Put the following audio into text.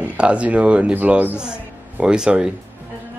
As you know in the vlogs, what are you sorry? I don't know.